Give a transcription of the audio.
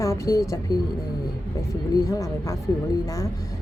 พี่จะพี่นี่เป็นฝีวลีข้างหลังเป็นพระฝีวลีนะ